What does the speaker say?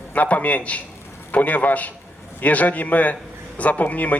Na pamięci, ponieważ jeżeli my zapomnimy.